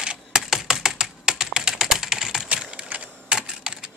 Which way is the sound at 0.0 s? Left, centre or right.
Centre.